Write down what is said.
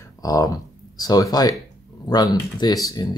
So if I run this in